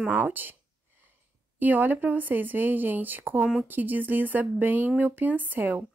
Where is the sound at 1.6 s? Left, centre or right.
Right.